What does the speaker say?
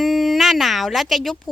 หน้าหนาวแล้วจะยุบ